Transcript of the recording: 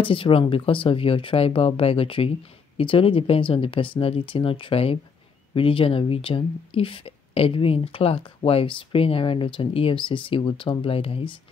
It wrong because of your tribal bigotry. It only depends on the personality, not tribe, religion or region. If Edwin Clark wife spray naira note on EFCC will turn blind eyes.